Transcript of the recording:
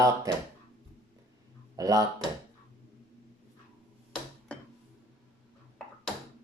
Latte. Latte.